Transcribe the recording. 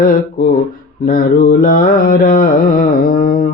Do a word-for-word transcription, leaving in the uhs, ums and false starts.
నరులారా.